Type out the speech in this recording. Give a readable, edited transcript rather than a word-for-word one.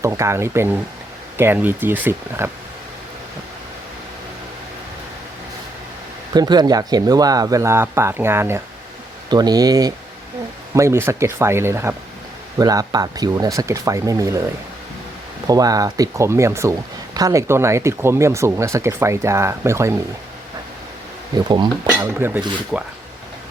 ตรงกลางนี้เป็นแกน VG10 นะครับ เพื่อนๆอยากเห็นไหมว่าเวลาปาดงานเนี่ย ตัวนี้ ไม่มีสะเก็ดไฟเลยนะครับ เวลาปาดผิวเนี่ยสะเก็ดไฟไม่มีเลย เพราะว่าติดโครเมียมสูง ถ้าเหล็กตัวไหนติดโครเมียมสูงนะสะเก็ดไฟจะไม่ค่อยมี เดี๋ยวผมพาเพื่อนๆไปดูดีกว่า